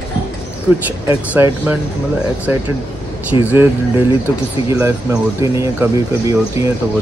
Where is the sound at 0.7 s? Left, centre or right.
Centre.